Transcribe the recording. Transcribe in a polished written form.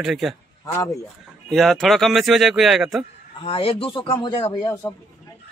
है क्या? हाँ भैया। या थोड़ा कम बेसी हो जाए कोई आएगा तो? हाँ, 100-200 कम हो जाएगा भैया वो सब।